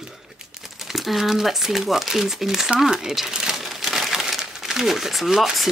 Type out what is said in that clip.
And let's see what is inside. Oh, there's lots.